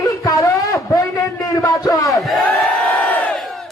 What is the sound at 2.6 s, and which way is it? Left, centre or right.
Crowd, left.